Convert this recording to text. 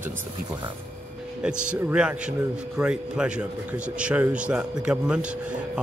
That people have. It's a reaction of great pleasure because it shows that the government